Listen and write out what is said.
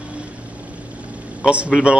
قصف.